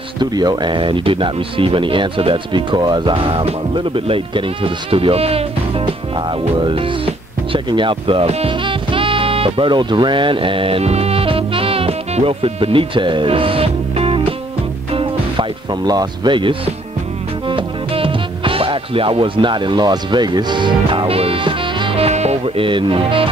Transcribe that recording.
Studio and you did not receive any answer. That's because I'm a little bit late getting to the studio. I was checking out the Roberto Duran and Wilfred Benitez fight from Las Vegas. Well, actually, I was not in Las Vegas. I was over in